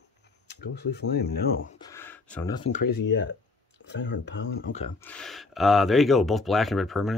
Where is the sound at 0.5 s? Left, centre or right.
Left.